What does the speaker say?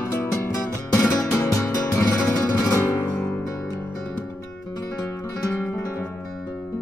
(no speech)